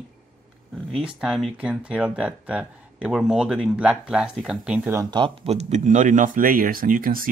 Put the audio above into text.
This time you can tell that they were molded in black plastic and painted on top, but with not enough layers, and you can see